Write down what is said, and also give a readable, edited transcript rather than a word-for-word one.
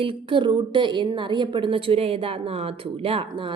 Silk route എന്നറിയപ്പെടുന്ന ചുരം ഏതാ? നാഥുല.